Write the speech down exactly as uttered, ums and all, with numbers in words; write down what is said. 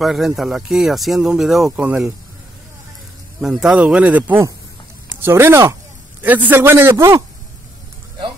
Rental, aquí haciendo un video con el mentado Winnie the Pooh. Sobrino, ¿este es el Winnie the Pooh?